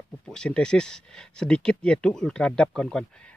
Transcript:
Pupuk sintesis sedikit yaitu Ultradap kawan-kawan.